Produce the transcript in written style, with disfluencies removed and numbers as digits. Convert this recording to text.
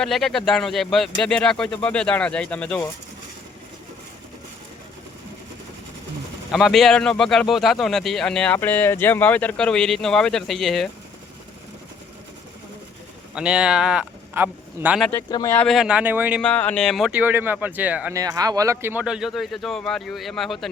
એટલે એક એક જ દાણો જાય, બે બે રાખ હોય તો બે બે દાણા જાય. તમે જુઓ, આમાં બિયારણનો બગાડ બહુ થતો નથી અને આપણે જેમ વાવેતર કરવું એ રીતનું વાવેતર થઈ જાય છે. અને આ નાના ટ્રેક્ટરમાં આવે છે, નાની ઓયણીમાં અને મોટી ઓયણીમાં પણ છે. અને હાવ અલગથી મોડલ જોતો હોય તો જો માર્યું એમાં હોતા.